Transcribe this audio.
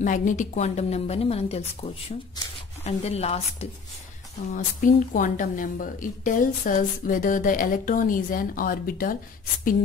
Magnetic quantum నెంబర్ని మనం తెలుసుకోవచ్చు. And then last, spin quantum number. It tells us whether the electron is an orbital spin.